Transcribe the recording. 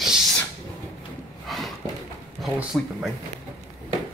All sleeping, man.